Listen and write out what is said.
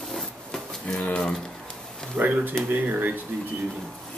And Regular TV or HD TV?